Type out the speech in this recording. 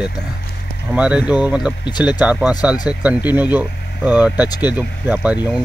देते हैं। हमारे जो मतलब पिछले 4-5 साल से कंटिन्यू जो टच के जो व्यापारी हैं।